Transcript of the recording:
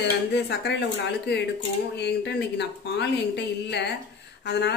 வந்து சர்க்கரையில் உள்ள அழுக்கு எடுக்கும். என்கிட்ட இன்றைக்கி நான் பால் என்கிட்ட இல்லை, அதனால்.